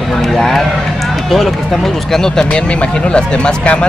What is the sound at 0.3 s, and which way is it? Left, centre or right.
Speech, centre.